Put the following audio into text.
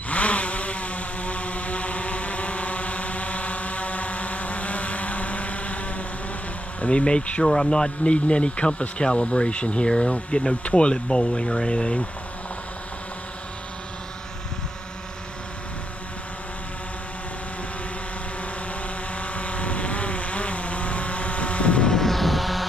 Let me make sure I'm not needing any compass calibration here. I don't get no toilet bowling or anything.